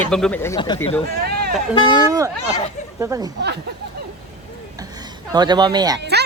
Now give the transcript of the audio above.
เบิ่งดูแม่ เฮ็ดจังซี่ดู เออ เราจะบ่แม่